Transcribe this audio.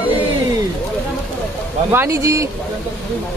वानी जी।